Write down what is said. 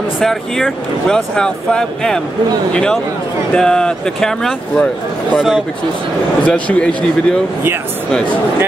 Side here, we also have 5M, you know, the camera. Right, 5 megapixels. Does that shoot HD video? Yes. Nice.